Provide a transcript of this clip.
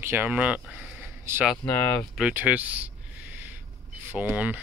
Camera, sat nav, Bluetooth, phone.